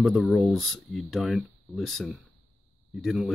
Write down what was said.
The rules, you don't listen. You didn't